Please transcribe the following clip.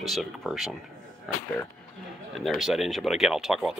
Specific person right there. And there's that engine. But again, I'll talk about the